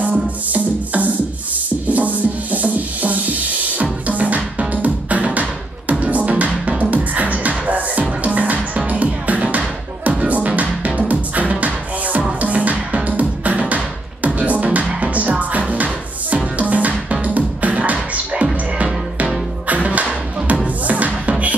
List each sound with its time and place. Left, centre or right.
0.1 s music: right
19.7 s music: right